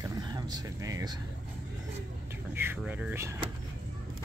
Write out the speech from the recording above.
I haven't seen these. Different shredders.